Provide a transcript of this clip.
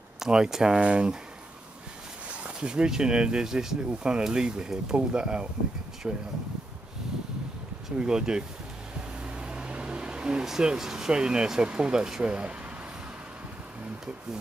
I can just reach in there, there's this little kind of lever here, pull that out and it comes straight out. That's what we got to do. And it inserts straight in there, so pull that straight out and put the